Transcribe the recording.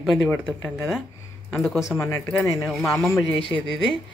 ఇబ్బంది పడుతుంటాం కదా, అందుకోసం అన్నట్టుగా నేను మా అమ్మమ్మ చేసేది ఇది.